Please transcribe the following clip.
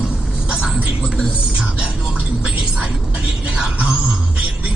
ภาษาอังกฤษหมดเลย ครับ และรวมถึงเป็นเด็กสายวิทย์คณิตนะครับ อ่า เรียนวิ่ง